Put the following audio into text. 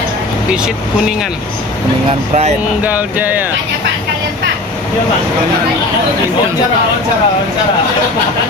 Visit Kuningan. Kuningan Pride. Tunggal Jaya. Banyak Pak kalian Pak. Wawancara.